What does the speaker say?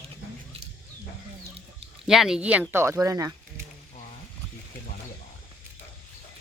ย่านอีเยี่ยงต่อทั่วแล้วนะ ว้าสีเข้มหวานเรียบ